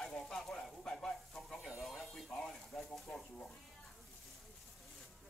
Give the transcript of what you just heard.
来500块来500块，统统有了，我要几包啊，尔，再讲故事哦。